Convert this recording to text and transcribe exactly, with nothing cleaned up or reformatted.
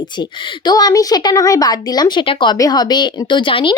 তো আমি সেটা না হয় বাদ দিলাম, সেটা কবে হবে তো জানি না।